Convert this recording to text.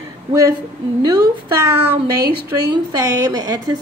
With newfound mainstream fame and